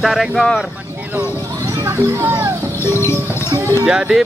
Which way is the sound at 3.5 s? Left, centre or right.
Right.